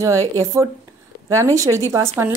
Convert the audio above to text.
Effort Ramesh எழுதி pass பண்ணல.